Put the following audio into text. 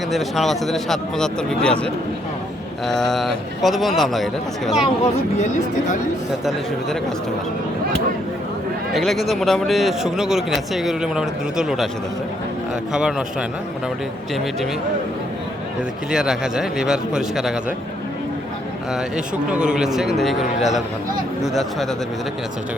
কিন্তু এটা ষাঁড় বাচ্চা দিলে 7.75 বিক্রি আছে। কত পর্যন্ত দাম লাগে এটা আজকে বাজারে? 42, 43। 43-এর ভিতরে কাস্টমার। এগুলো কিন্তু মোটামুটি শুকনো গরু কিনাচ্ছে, এই গরুগুলো মোটামুটি দ্রুত লোড আসে দর্শক, খাবার নষ্ট হয় না, মোটামুটি টেমি টেমি যদি ক্লিয়ার রাখা যায়, লিভার পরিষ্কার রাখা যায়। এই শুকনো গরুগুলোর চেয়ে কিন্তু এই গরুগুলোর রেজাল্ট ভালো। 2 দাঁত 6 দাঁতের ভিতরে কেনার চেষ্টা।